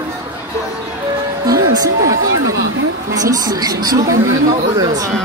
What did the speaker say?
您有新的饿了么订单，请小程序单。